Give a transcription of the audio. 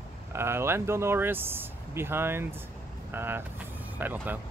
Lando Norris behind, I don't know.